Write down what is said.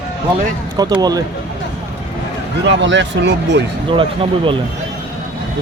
বলে। কত বলে? জোড়া বলে 190। জোড়া 190 বলে।